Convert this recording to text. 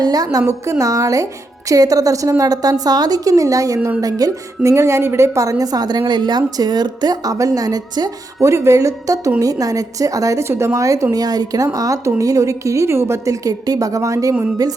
അല്ല, നമുക്ക് നാളെ ക്ഷേത്ര ദർശനം നടത്താൻ സാധിക്കുന്നില്ല എന്നുണ്ടെങ്കിൽ നിങ്ങൾ ഞാനിവിടെ പറഞ്ഞ സാധനങ്ങളെല്ലാം ചേർത്ത് അവൽ നനച്ച് ഒരു വെളുത്ത തുണി നനച്ച്, അതായത് ശുദ്ധമായ തുണിയായിരിക്കണം, ആ തുണിയിൽ ഒരു കിഴി രൂപത്തിൽ കെട്ടി ഭഗവാന്റെ മുൻപിൽ.